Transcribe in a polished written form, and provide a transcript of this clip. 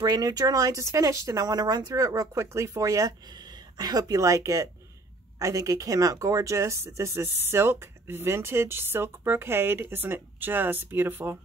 Brand new journal I just finished, and I want to run through it real quickly for you. I hope you like it. I think it came out gorgeous. This is silk, vintage silk brocade. Isn't it just beautiful?